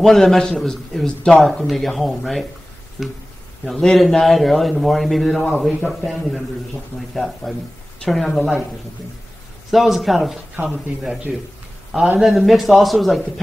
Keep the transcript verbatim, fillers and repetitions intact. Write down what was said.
One of them mentioned it was it was dark when they get home, right? So, you know, late at night or early in the morning, maybe they don't want to wake up family members or something like that by turning on the light or something. So that was a kind of common theme there too. Uh, and then the mix also was like the.